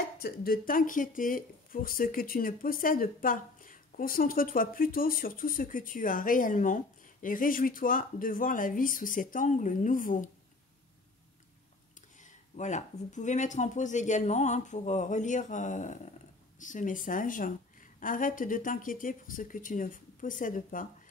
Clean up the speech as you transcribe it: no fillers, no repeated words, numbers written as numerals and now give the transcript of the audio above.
Arrête de t'inquiéter pour ce que tu ne possèdes pas. Concentre-toi plutôt sur tout ce que tu as réellement et réjouis-toi de voir la vie sous cet angle nouveau. Voilà, vous pouvez mettre en pause également, hein, pour relire ce message. Arrête de t'inquiéter pour ce que tu ne possèdes pas.